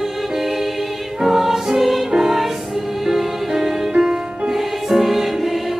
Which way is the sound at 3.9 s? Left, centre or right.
Centre.